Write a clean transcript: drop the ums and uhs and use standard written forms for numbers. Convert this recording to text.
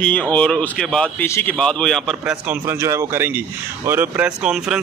और उसके बाद पेशी के बाद वो यहाँ पर प्रेस कॉन्फ्रेंस जो है वो करेंगी और प्रेस कॉन्फ्रेंस।